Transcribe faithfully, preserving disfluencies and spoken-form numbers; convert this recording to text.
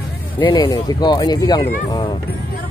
Nih, nih, nih, siko ini pegang dulu. Ah.